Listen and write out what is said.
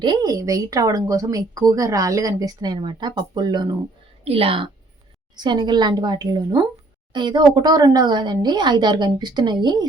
Wait రావడం కోసం ఎక్కువగా రాళ్ళు కనిపిస్తున్నాయి అనమాట పప్పుల్లోనూ, ఇలా శనగలు లాంటి వాటిల్లోనూ. ఏదో ఒకటో రెండో కాదండి, 5-6 కనిపిస్తున్నాయి.